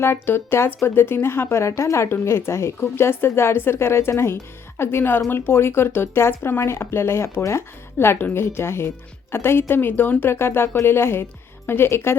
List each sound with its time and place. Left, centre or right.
0.0 s a woman's voice: left